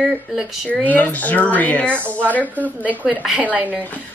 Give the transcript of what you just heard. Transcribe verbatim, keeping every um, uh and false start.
Luxurious, Luxurious. Liner, waterproof liquid eyeliner.